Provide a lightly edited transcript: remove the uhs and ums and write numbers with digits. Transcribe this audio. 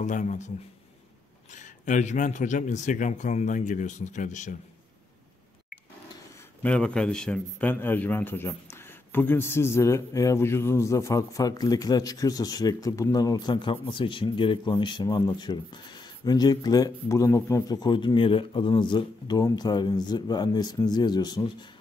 Allah'a emanet olun. Ercüment Hocam Instagram kanalından geliyorsunuz kardeşlerim. Merhaba kardeşlerim, ben Ercüment Hocam. Bugün sizlere eğer vücudunuzda farklı farklı lekeler çıkıyorsa sürekli bunların ortadan kalkması için gerekli olan işlemi anlatıyorum. Öncelikle burada nokta nokta koyduğum yere adınızı, doğum tarihinizi ve anne isminizi yazıyorsunuz.